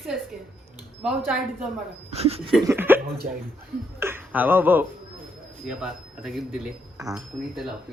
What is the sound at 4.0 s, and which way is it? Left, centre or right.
Speech, centre.